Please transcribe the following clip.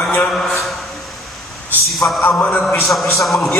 Banyak sifat amanat bisa-bisa menghilang.